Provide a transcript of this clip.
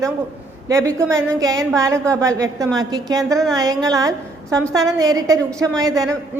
ലഭിക്കുമെന്നും KN Balagopal വ്യക്തമാക്കി. കേന്ദ്ര നയങ്ങളാൽ സംസ്ഥാനം നേരിട്ട രൂക്ഷമായ ധന